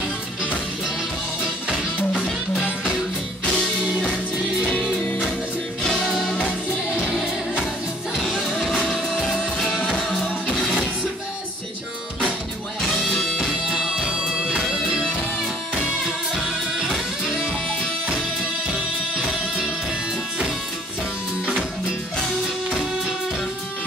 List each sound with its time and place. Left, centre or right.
3.5 s music: centre
8.2 s music: centre
12.9 s music: centre
13.5 s music: centre
18.7 s music: centre